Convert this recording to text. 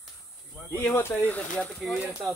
Hijo, te dice, fíjate que hubiera estado.